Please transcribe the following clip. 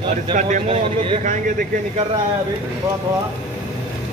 और इसका डेमो हम लोग दिखाएंगे। देखिए निकल रहा है अभी थोड़ा थोड़ा।